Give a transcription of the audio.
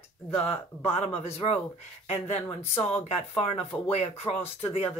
the bottom of his robe. And then when Saul got far enough away across to the other